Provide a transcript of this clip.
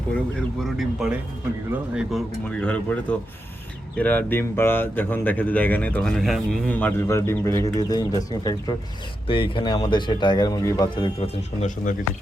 এর উপরেও ডিম পাড়ে মুরগিগুলো এই মুরগি ঘরের উপরে। তো এরা ডিম পাড়া যখন দেখে যে জায়গা নেই তখন এরা মাটির উপরে ডিম পেড়ে রেখে দিয়ে দেয়। Interesting factor. তো এইখানে আমাদের সেই টাইগার মুরগির বাচ্চা দেখতে পাচ্ছেন, সুন্দর সুন্দর কিছু।